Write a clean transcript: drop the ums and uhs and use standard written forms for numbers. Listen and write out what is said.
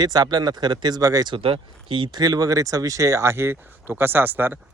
हेच आपल्याला खरं तेच बघायचं होतं की इथरेल वगैरेचा विषय आहे तो कसा असणार.